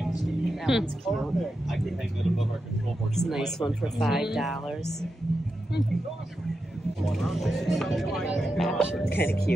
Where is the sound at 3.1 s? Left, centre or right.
Centre.